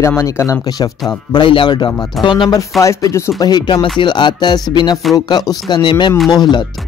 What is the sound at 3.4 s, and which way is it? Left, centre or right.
Speech, left.